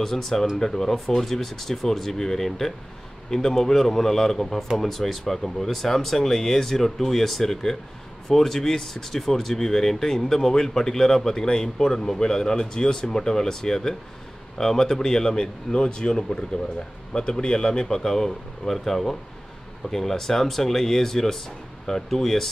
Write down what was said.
700 வரும். 4 GB 64 GB variant. இந்த மொபைலும் ரொம்ப நல்லாயிருக்கும் பர்ஃபார்மன்ஸ் வைஸ் பார்க்கும்போது. சாம்சங்கில் A02s இருக்குது, 4 GB 64 GB variant. இந்த மொபைல் பர்டிகுலராக பார்த்தீங்கன்னா இம்போர்ட்டட் மொபைல், அதனால ஜியோ சிம் மட்டும் வேலை செய்யாது. மற்றபடி எல்லாமே நோ ஜியோன்னு போட்டிருக்க பாருங்க. மற்றபடி எல்லாமே பக்காவாக ஒர்க் ஆகும். ஓகேங்களா? சாம்சங்கில் A02s.